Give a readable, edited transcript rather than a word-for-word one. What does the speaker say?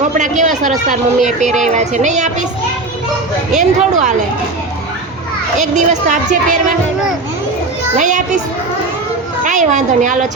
કપડાં કેવા સરસ તાર મમ્મીએ પહેરાવ્યા છે. નહીં આપીશ? એમ થોડું હાલે. એક દિવસ તો આપજે પહેરવા. નહીં આપીશ? કાંઈ વાંધો નહીં, હાલો.